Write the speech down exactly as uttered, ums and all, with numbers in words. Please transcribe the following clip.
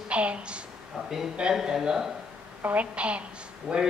Pens. A pink pen and a red pens. Where